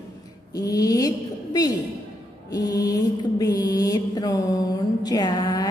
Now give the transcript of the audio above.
1 2, 1 2 3 4.